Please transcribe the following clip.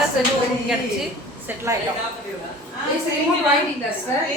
Room கிடச்சி settle ஆகிட்டோம். வாங்கிட்டீங்களா சார்?